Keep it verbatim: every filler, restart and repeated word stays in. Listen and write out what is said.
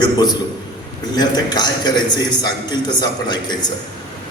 बसलो. म्हणले, आता काय करायचं, हे सांगतील तसं आपण ऐकायचं.